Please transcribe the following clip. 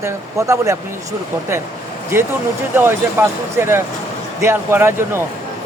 কথা বলে আপনি শুরু করতেন। যেহেতু নোটিশ দেওয়া হয়েছে 5 ফুট দেয়াল করার জন্য।